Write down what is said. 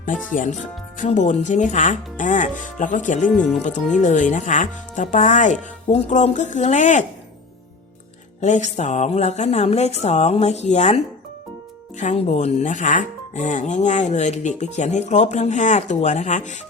มาเขียนข้างบนใช่ไหมคะ เราก็เขียนเลข1ลงไปตรงนี้เลยนะคะ ต่อไป วงกลมก็คือเลข 2เราก็นำเลข2มาเขียน ข้างบนนะคะ ง่ายๆเลยเด็กๆไปเขียนให้ครบทั้ง 5 ตัวนะคะ